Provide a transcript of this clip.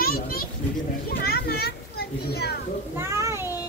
Die haben Angst vor dir. Nein.